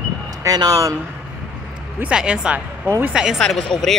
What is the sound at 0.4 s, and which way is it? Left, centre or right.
Speech, right.